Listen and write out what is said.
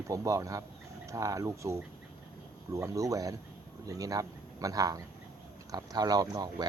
ผมบอกนะครับ ถ้าลูกสูบ หลวมหรือแหวนอย่างนี้นะครับ มันห่าง ครับ ถ้ารอบนอกแหวน